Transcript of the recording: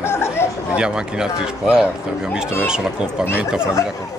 Vediamo anche in altri sport, abbiamo visto adesso l'accoppamento fra Villa